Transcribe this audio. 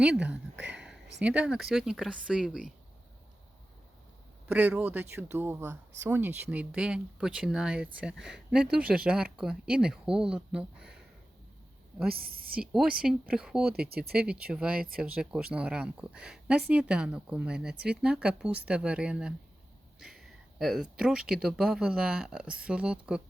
Сніданок. Сніданок сьогодні красивий. Природа чудова, сонячний день починається. Не дуже жарко і не холодно. Ось осінь приходить, і це відчувається вже кожного ранку. На сніданок у мене цвітна капуста варена. Трошки додала солодко.